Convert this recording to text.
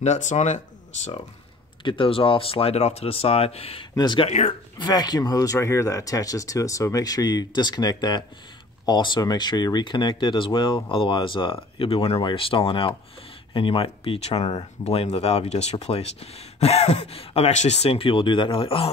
Nuts on it. So get those off, slide it off to the side. And then it's got your vacuum hose right here that attaches to it. So make sure you disconnect that. Also make sure you reconnect it as well. Otherwise, you'll be wondering why you're stalling out and you might be trying to blame the valve you just replaced. I've actually seen people do that. They're like, oh,